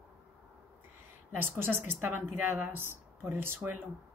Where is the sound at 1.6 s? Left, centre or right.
Right.